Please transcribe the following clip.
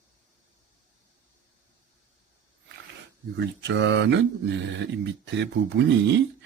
이 글자는 이 밑에 부분이